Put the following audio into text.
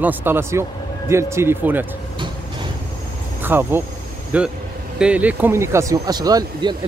L'installation ديال التليفونات، travaux de télécommunications، اشغال ديال.